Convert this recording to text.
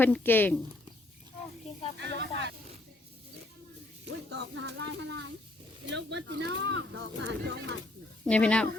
พิ่นเก่ง อุ้ยตอกนะลายลาย ลกบัดติน้องตอกนะสองมัด เนี่ยพี่น้อง